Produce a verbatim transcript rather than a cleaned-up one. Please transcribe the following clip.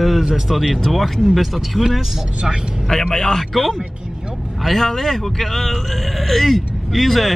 Zij staat hier te wachten, best dat het groen is. Maar zeg. Ah ja, maar ja, kom. Ik niet op. Ah ja, allee, oké. Uh, hey, hier zijn.